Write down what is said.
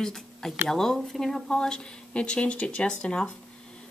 Used a yellow fingernail polish and it changed it just enough.